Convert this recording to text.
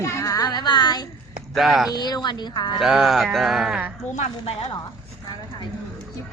บ๊ายบาย จ้า สวัสดีลุงสวัสดีค่ะ จ้าจ้า บูมมาบูมไปแล้วเหรอ